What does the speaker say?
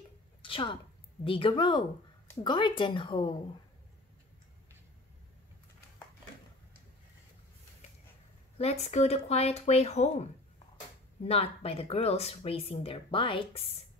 Chop, dig a row, garden hoe. Let's go the quiet way home, not by the girls racing their bikes.